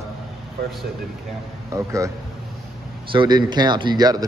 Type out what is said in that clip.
First set didn't count. Okay. So it didn't count till you got to the